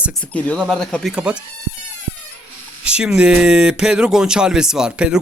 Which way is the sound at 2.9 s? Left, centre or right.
Centre.